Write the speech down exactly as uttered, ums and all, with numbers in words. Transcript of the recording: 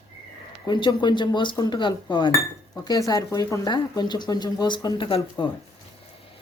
కొంచెం కొంచెం పోసుకుంటూ కలుపుకోవాలి. ఒకేసారి పోయకుండా కొంచెం కొంచెం పోసుకుంటూ కలుపుకోవాలి.